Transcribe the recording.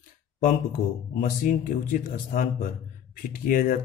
Pump को machine के उचित स्थान पर फिट किया जाता।